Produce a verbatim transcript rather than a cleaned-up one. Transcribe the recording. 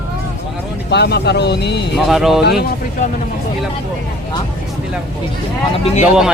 Macaroni. Pa macaroni. Macaroni. Ano mga presyo ano naman po? sixty lang po. Ha? sixty lang po. Mga bingi. Gawang.